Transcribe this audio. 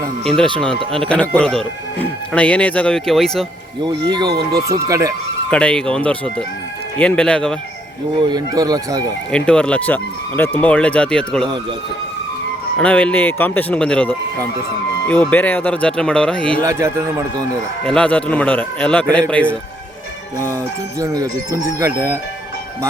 ಇಂದ್ರೇಶಣ್ಣ ಅಂತ, ಅಂದರೆ ಕನಕಪುರದವರು. ಅಣ್ಣ, ಏನು ಏಜ್ ಆಗವ ಇವಕ್ಕೆ ವಯಸ್ಸು? ಇವು ಈಗ ಒಂದು ವರ್ಷದ ಕಡೆ. ಕಡೆ ಈಗ ಒಂದು ವರ್ಷದ್ದು. ಏನು ಬೆಲೆ ಆಗವ? ಇವು 8.5 ಲಕ್ಷ ಆಗ. 8.5 ಲಕ್ಷ ಅಂದರೆ ತುಂಬ ಒಳ್ಳೆ ಜಾತಿ ಎತ್ತುಗಳು. ಜಾಸ್ತಿ. ಅಣ್ಣ, ಎಲ್ಲಿ ಕಾಂಪಿಟೇಷನ್ಗೆ ಬಂದಿರೋದು? ಕಾಂಪಿಟೇಷನ್. ಇವು ಬೇರೆ ಯಾವ್ದಾದ್ರು ಜಾತ್ರೆ ಮಾಡೋರ ಈ? ಎಲ್ಲ ಜಾತ್ರೆನೂ ಮಾಡ್ಕೊಂಡವ್ರೆ. ಎಲ್ಲ ಜಾತ್ರೆನೂ ಮಾಡೋರೆ, ಎಲ್ಲ ಕಡೆ ಪ್ರೈಸು. ಚುಂಚನಕಟ್ಟೆ.